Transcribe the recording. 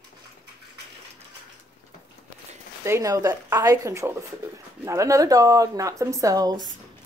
They know that I control the food, not another dog, not themselves.